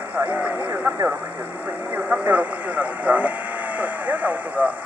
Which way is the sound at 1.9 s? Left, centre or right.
Right.